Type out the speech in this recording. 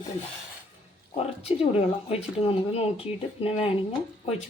കുറച്ച് ചൂടുവെള്ളം ഒഴിച്ചിട്ട് നമുക്ക് നോക്കിയിട്ട് പിന്നെ വേണമെങ്കിൽ ഒഴിച്ച്.